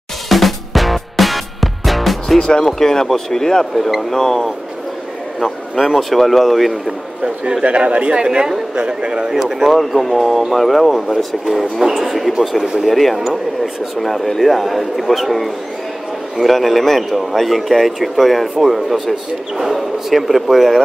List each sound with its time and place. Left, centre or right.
0.3 s music: centre
2.3 s speech: left
5.9 s a man's voice: centre
7.6 s speech: right
9.3 s a man's voice: centre
11.8 s speech: centre
12.1 s a man's voice: centre